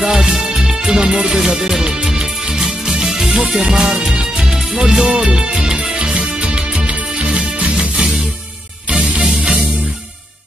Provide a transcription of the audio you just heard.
Un amor verdadero. No te amargues, no llores.